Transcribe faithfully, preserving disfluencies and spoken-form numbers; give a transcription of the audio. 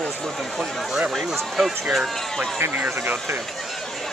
Lived in Clinton forever. He was a coach here like ten years ago, too.